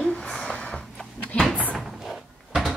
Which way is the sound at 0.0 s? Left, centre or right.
Centre.